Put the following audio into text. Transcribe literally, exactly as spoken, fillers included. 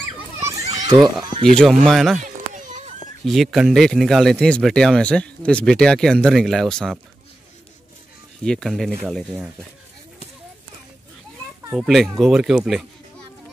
तो ये जो अम्मा है ना, ये कंडे निकाल रहे थे इस बेटिया में से, तो इस बेटिया के अंदर निकला है वो सांप। ये कंडे निकाले थे यहाँ पे, ओपले, गोबर के ओपले।